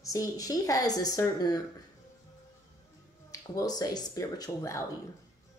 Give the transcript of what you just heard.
See, she has a certain, I will say, spiritual value.